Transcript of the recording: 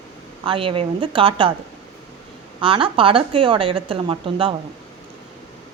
ஆகியவை வந்து காட்டாது. ஆனால் படர்க்கையோட இடத்துல மட்டும்தான் வரும்.